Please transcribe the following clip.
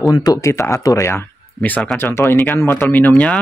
untuk kita atur ya. Misalkan contoh ini kan botol minumnya.